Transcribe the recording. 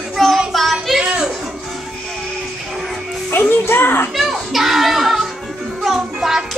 Robot. No. And you die. No. No. Robot.